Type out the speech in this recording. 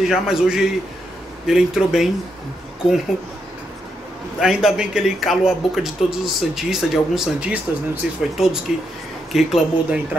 Mas hoje ele entrou bem, ainda bem que ele calou a boca de todos os santistas, de alguns santistas, né? Não sei se foi todos que reclamou da entrada.